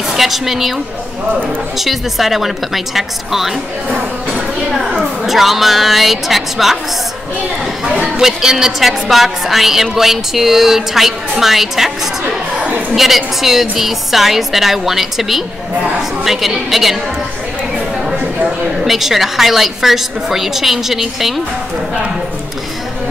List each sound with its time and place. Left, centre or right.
0.1 s a woman's voice: centre
1.8 s a woman's voice: centre
7.8 s chatter: centre
8.2 s a woman's voice: centre
18.9 s a woman's voice: centre